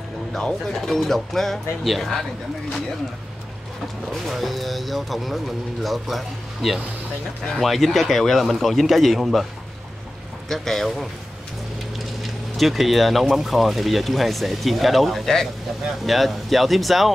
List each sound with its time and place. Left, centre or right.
0.3 s speech: centre
4.3 s speech: centre
10.5 s speech: centre
12.0 s speech: centre